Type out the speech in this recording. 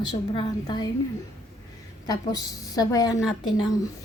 Sobrahan tayo niyan. Tapos sabayan natin ng